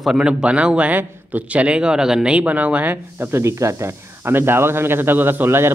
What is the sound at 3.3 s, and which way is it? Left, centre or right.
Speech, right.